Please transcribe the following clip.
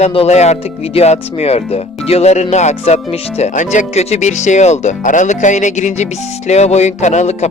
Dolayı artık video atmıyordu. Videolarını aksatmıştı. Ancak kötü bir şey oldu. Aralık ayına girince Bisis Leoboy'un kanalı